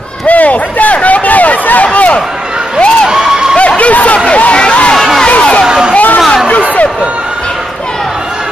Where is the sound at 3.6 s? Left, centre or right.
Left.